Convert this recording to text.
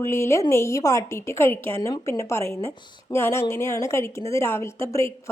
ഉള്ളിയിൽ നെയ്യ് വാട്ടിയിട്ട് കഴിക്കാനും പിന്നെ പറയുന്നത്. ഞാൻ അങ്ങനെയാണ് കഴിക്കുന്നത് രാവിലത്തെ ബ്രേക്ക്ഫാസ്റ്റ്.